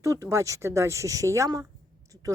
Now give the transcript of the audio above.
Тут, бачите, далі ще яма. Тут.